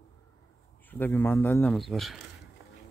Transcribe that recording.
Şurada bir mandalinamız var.